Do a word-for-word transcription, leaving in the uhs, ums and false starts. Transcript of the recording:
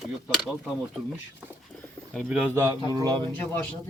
Gök takkalı tam oturmuş. Yani biraz daha Nurul abi Önce başladı.